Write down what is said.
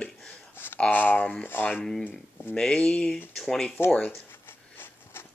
On May 24th,